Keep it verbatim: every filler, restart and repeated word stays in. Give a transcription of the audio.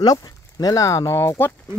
Lốc nên là nó quất.